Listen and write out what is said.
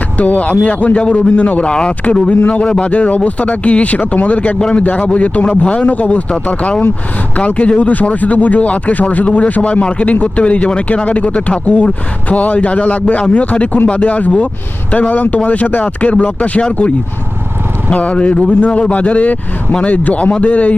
তো আমি এখন যাব রবীন্দ্রনগর। আর আজকে রবীন্দ্রনগরের বাজারের অবস্থাটা কি সেটা তোমাদেরকে একবার আমি দেখাবো, যে তোমরা ভয়ানক অবস্থা। তার কারণ কালকে যেহেতু সরস্বতী পুজো, আজকে সরস্বতী পুজো সবাই মার্কেটিং করতে বেরিয়েছে, মানে কেনাকাটি করতে, ঠাকুর ফল যা যা লাগবে। আমিও খানিকক্ষণ বাদে আসবো, তাই ভাবলাম তোমাদের সাথে আজকের ব্লগটা শেয়ার করি। আর রবীন্দ্রনগর বাজারে মানে আমাদের এই